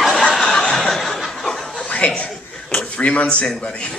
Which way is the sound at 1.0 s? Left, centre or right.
Centre.